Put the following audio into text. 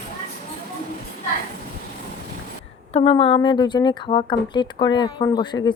তোমরা মা মেয়ে দুজনে খাওয়া কমপ্লিট করে এখন বসে গেছি।